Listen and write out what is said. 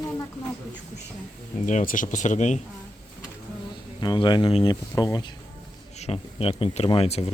На кнопочку ще. Де оце що посередині? Ну дай на мені попробувати. Що, як він тримається в